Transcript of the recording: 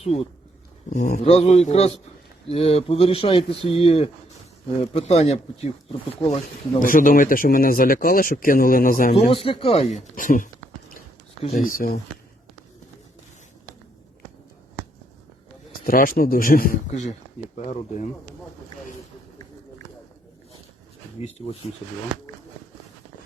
Суд. Ну. Зразу якраз повирішаєте свої питання по тих протоколах, які на вас. Ви що думаєте, що мене залякали, що кинули на землю? Хто вас лякає? Скажіть. Та й все. Страшно дуже. Кажи. ЄПР 1 282.